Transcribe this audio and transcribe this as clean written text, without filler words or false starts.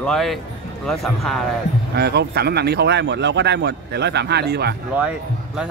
135อะไร เออเขาสามน้ำหนักนี้เขาได้หมดเราก็ได้หมดแต่135ดีกว่า 100